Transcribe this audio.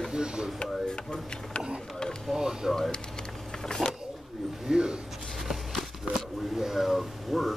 Did was I hugged the tree and I apologized for all the abuse that we have worse.